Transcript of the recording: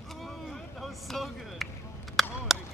That was so good. Oh my.